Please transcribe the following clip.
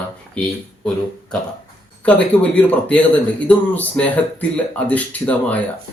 ഈ ഒരു കഥ. കഥയ്ക്ക് വലിയൊരു പ്രത്യേകത ഉണ്ട്. ഇതും സ്നേഹത്തിൽ അധിഷ്ഠിതമായ.